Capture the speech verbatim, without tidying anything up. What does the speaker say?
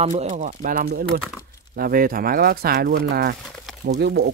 Lưỡi các bạn, ba lăm lưỡi luôn. Là về thoải mái các bác xài luôn, là một cái bộ.